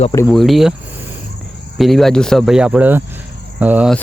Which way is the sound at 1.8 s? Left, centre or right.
Centre.